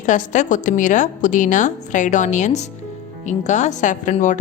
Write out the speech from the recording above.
కాస్త కొత్తిమీర, పుదీనా, ఫ్రైడ్ ఆనియన్స్, ఇంకా సాఫ్రన్ వాటర్.